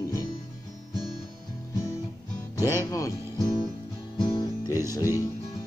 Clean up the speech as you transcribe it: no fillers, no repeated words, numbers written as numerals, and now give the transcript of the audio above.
Démoni, ty zlí.